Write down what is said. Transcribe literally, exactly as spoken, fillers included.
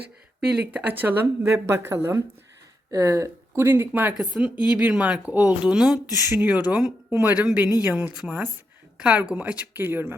Birlikte açalım ve bakalım. Ee, Grundig markasının iyi bir marka olduğunu düşünüyorum. Umarım beni yanıltmaz. Kargomu açıp geliyorum.